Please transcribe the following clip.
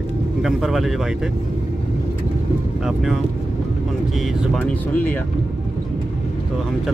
Dumper वाले जो भाई थे, आपने उनकी ज़ुबानी सुन लिया। तो हम चल।